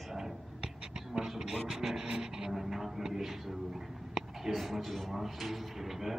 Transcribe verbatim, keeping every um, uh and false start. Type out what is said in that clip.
I have too much of work commitment, and then I'm not gonna be able to give as much as I want to for the vet.